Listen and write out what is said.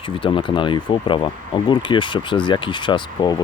Witam na kanale Info Uprawa. Ogórki jeszcze przez jakiś czas po.